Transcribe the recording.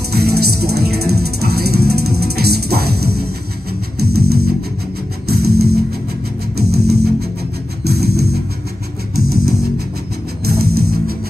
S Y N I S Y.